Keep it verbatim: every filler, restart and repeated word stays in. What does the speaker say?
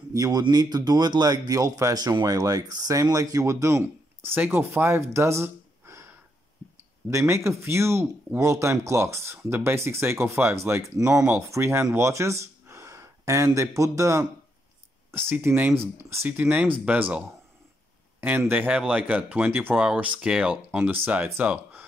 You would need to do it like the old-fashioned way, like same like you would do. Seiko five does, they make a few world time clocks, the basic Seiko fives, like normal freehand watches, and they put the city names, city names bezel, and they have like a twenty-four hour scale on the side. So.